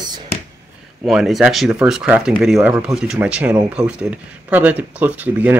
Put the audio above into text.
One is actually the first crafting video ever posted to my channel, posted probably close to the beginning.